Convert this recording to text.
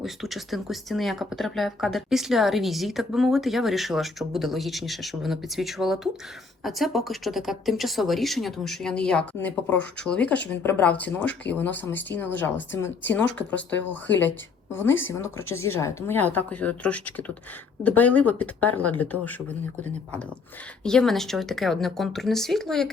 Ось ту частинку стіни, яка потрапляє в кадр. Після ревізії, так би мовити, я вирішила, що буде логічніше, щоб воно підсвічувало тут. А це поки що таке тимчасове рішення, тому що я ніяк не попрошу чоловіка, щоб він прибрав ці ножки, і воно самостійно лежало. Ці ножки просто його хилять вниз, і воно, коротше, з'їжджає. Тому я отак ось трошечки тут дбайливо підперла для того, щоб воно нікуди не падало. Є в мене ще ось таке одне контурне світло, яке